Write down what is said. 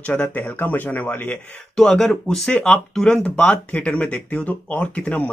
ज़्यादा तहलका मचाने वाली है, तो अगर उसे आप तुरंत बाद थिएटर में देखते हो तो और कितना।